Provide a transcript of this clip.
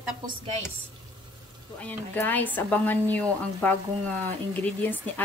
Tapos guys. So ayan guys, abangan nyo ang bagong ingredients ni